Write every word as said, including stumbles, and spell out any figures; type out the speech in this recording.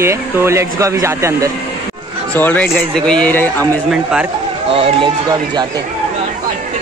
तो let's go, अभी जाते हैं अंदर। So all right guys, देखो ये रहे अम्यूजमेंट पार्क और let's go, अभी जाते हैं।